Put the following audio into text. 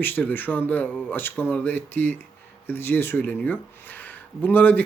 De şu anda açıklamalarda edeceği söyleniyor. Bunlara